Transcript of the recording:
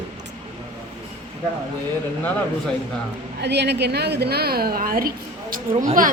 அது 2 நாளாக லூஸ் ஆயிருக்கா. அது எனக்கு என்ன ஆகுதுன்னா ரொம்ப.